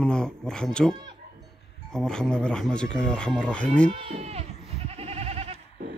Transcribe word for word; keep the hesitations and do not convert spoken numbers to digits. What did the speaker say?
برحمته وارحمنا برحمتك يا ارحم الراحمين.